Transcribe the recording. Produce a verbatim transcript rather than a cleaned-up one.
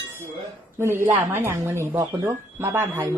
มื้อนี้อีหล่ามาหยังมื้อนี้บอกคนดูมาบ้านไผ.